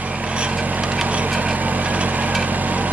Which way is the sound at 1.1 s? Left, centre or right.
Right.